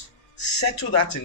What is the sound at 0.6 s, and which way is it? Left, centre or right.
Speech, left.